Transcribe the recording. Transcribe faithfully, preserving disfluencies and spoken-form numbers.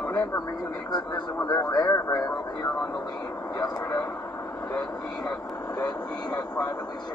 Remember me, you could them when they're there, We broke here on the lead yesterday that he had that he had privately.